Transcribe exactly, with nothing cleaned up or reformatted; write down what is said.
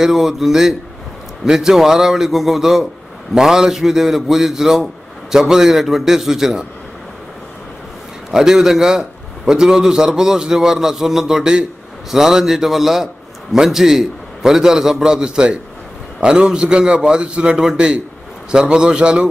చేరువవుతుంది. నిత్యం ఆరావళి కుంకుమతో మహాలక్ష్మీదేవిని పూజించడం చెప్పదగినటువంటి సూచన. అదేవిధంగా ప్రతిరోజు సర్పదోష నివారణ చూర్ణంతో స్నానం చేయటం వల్ల మంచి ఫలితాలు సంప్రాప్తిస్తాయి. అనువంశికంగా బాధిస్తున్నటువంటి సర్పదోషాలు.